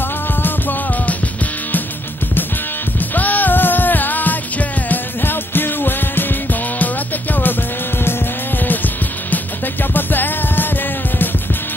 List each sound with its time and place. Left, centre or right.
0.4 s music: left
3.2 s music: left
8.6 s music: left